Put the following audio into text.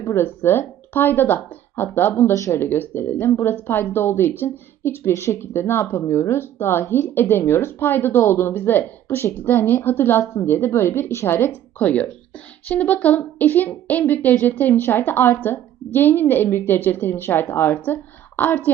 Burası paydada. Hatta bunu da şöyle gösterelim. Burası paydada olduğu için hiçbir şekilde ne yapamıyoruz? Dahil edemiyoruz. Paydada olduğunu bize bu şekilde hani hatırlatsın diye de böyle bir işaret koyuyoruz. Şimdi bakalım, f'in en büyük dereceli terimin işareti artı. G'nin de en büyük dereceli terimin işareti artı. Artı.